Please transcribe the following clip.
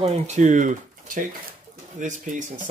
I'm going to take this piece and